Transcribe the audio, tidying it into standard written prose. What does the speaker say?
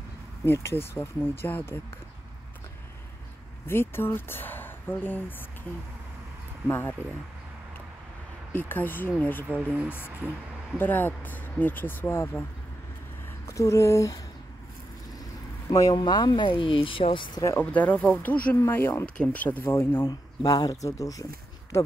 Mieczysław, mój dziadek, Witold Woliński, Maria i Kazimierz Woliński, brat Mieczysława, który moją mamę i jej siostrę obdarował dużym majątkiem przed wojną, bardzo dużym.